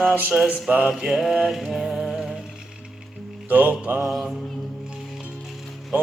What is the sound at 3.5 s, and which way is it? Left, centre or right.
Music, right.